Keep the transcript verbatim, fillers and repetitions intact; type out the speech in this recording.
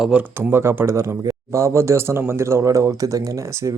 ಬಾಬಾ ತುಂಬಾ ಕಾಪಾಡಿದ್ದಾರೆ ನಮಗೆ. ಬಾಬಾ ದೇವಸ್ಥಾನ ಮಂದಿರದ ಒಳಗಡೆ ಹೋಗ್ತಿದ್ದಂಗೆನೆ ಶ್ರೀ.